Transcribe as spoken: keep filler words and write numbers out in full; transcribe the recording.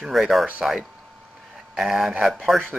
radar site and had partially